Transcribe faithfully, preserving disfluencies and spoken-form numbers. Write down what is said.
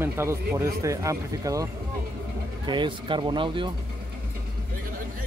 Alimentados por este amplificador que es Carbon Audio.